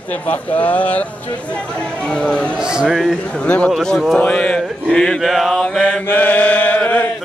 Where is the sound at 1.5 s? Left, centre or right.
Left.